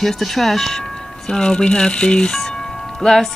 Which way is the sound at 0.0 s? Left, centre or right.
Centre.